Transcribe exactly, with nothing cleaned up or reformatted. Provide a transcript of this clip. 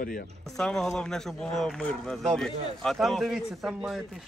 Саме головне, щоб було мир на землі. Добре. Там А то дивіться, там маєте.